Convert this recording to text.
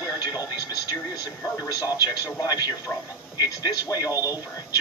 Where did all these mysterious and murderous objects arrive here from? It's this way all over.